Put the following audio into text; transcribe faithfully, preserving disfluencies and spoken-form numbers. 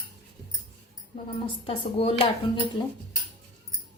बघा, मस्त असं गोल लाटून घेतलं.